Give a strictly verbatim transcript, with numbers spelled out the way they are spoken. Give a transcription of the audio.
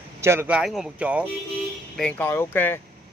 Trợ lực lái ngồi một chỗ, đèn còi ok.